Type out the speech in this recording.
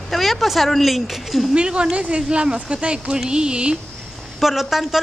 Te voy a pasar un link. Mil Gones es la mascota de Curi. Por lo tanto,